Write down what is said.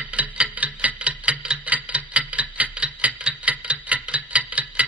(no speech)